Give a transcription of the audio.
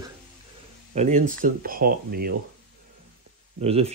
An Instant Pot meal. There's a